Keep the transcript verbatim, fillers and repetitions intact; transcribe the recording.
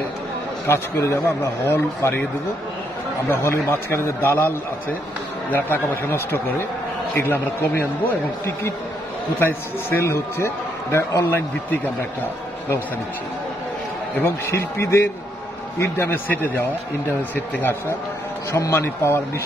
কাজ করে যাব। আমরা হল বাড়িয়ে দেবো। আমরা হলের মাঝখানে যে দালাল আছে যারা টাকা পয়সা নষ্ট করে, এগুলো আমরা কমিয়ে আনবো এবং টিকিট কোথায় সেল হচ্ছে এটা অনলাইন ভিত্তিক আমরা একটা ব্যবস্থা নিচ্ছি। এবং শিল্পীদের ইনটাইমে সেটে যাওয়া, ইনটাইমে সেট থেকে আসা, সম্মানী পাওয়ার।